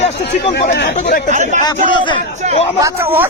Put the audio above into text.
আসছে চিকন করে, খাটো করে একটা ছেলে। হ্যাঁ, ফুটেছে। ও আমার বাচ্চা। ও।